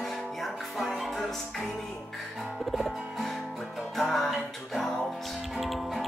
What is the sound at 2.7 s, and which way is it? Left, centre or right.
Music, centre.